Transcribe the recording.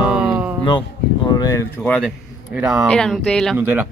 No, no el chocolate. Era Nutella. Nutella.